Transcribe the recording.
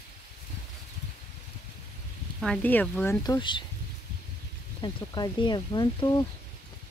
Adie vântul și pentru că adie vântul,